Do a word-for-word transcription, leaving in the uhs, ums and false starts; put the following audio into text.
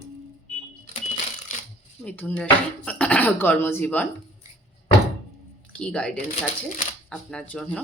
মিথুন রাশি কর্মজীবন, কি গাইডেন্স আছে আপনার জন্য?